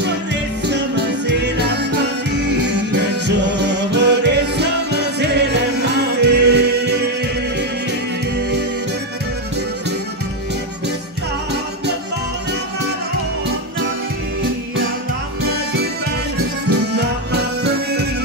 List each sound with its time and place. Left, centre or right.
0.0 s music: right
16.9 s music: right